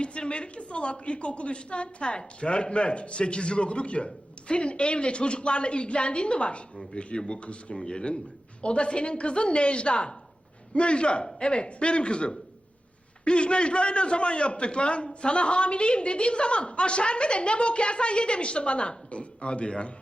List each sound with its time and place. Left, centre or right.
0.0 s a man's voice: left